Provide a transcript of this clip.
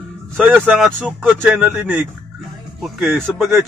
Saya sangat suka channel ini. Okey, sebagai